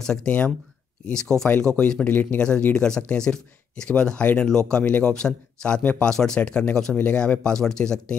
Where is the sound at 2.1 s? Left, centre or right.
Left.